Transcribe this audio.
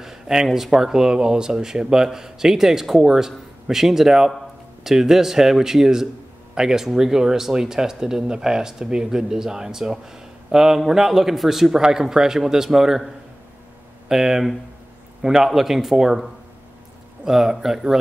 angle the spark plug, all this other shit. But so he takes cores, machines it out to this head, which he is, I guess, rigorously tested in the past to be a good design. So we're not looking for super high compression with this motor. And we're not looking for really